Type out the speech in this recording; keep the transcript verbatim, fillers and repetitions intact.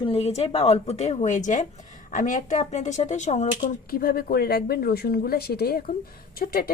লেগে যায় বা অল্পতে হয়ে যায়। আমি একটা আপনাদের সাথে সংরক্ষণ কিভাবে করে রাখবেন রসুনগুলো সেটাই এখন ছোট্ট একটা।